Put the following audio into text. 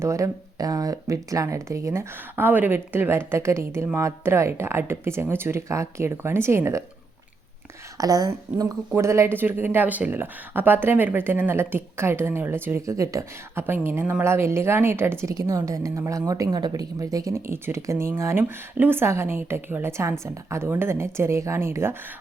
എന്തോരം വിട്ടിലാണ് എടുത്തിരിക്കുന്നത്, ആ ഒരു വിട്ടിൽ വരത്തക്ക രീതിയിൽ മാത്രമായിട്ട് അടുപ്പിച്ചങ്ങ് ചുരുക്കാക്കി എടുക്കുകയാണ് ചെയ്യുന്നത്. അല്ലാതെ നമുക്ക് കൂടുതലായിട്ട് ചുരുക്കിന്റെ ആവശ്യമില്ലല്ലോ. അപ്പോൾ അത്രയും വരുമ്പോഴത്തേനും നല്ല തിക്കായിട്ട് തന്നെയുള്ള ചുരുക്ക് കിട്ടും. അപ്പോൾ ഇങ്ങനെ നമ്മൾ ആ വലിയ കാണിയിട്ട് അടിച്ചിരിക്കുന്നതുകൊണ്ട് തന്നെ നമ്മൾ അങ്ങോട്ടും ഇങ്ങോട്ടും പിടിക്കുമ്പോഴത്തേക്കിന് ഈ ചുരുക്ക് നീങ്ങാനും ലൂസാകാനായിട്ടൊക്കെയുള്ള ചാൻസ് ഉണ്ട്. അതുകൊണ്ട് തന്നെ ചെറിയ കാണി ഇടുക.